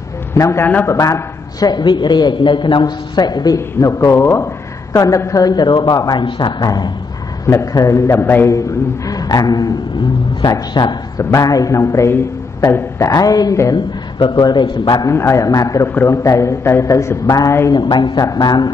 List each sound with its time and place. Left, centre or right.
0.3 s a man's voice: left
1.7 s a man's voice: left
3.5 s a man's voice: left
4.9 s speech: left
7.4 s a man's voice: left
10.4 s a man's voice: left
11.3 s a man's voice: left
13.1 s speech: left
14.1 s a man's voice: left
15.0 s a man's voice: left
17.3 s speech: left
17.7 s a man's voice: left
18.2 s speech: left